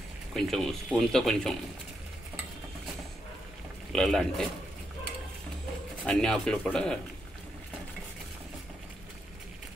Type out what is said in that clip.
కొంచెం స్పూన్తో కొంచెం ఇలా అంటే అన్ని ఆకులు కూడా.